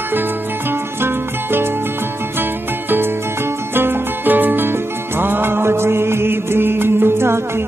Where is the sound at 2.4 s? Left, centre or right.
Right.